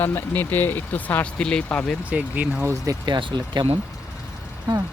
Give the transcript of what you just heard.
নেটে একটু সার্চ দিলেই পাবেন যে গ্রিন হাউস দেখতে আসলে কেমন। হ্যাঁ।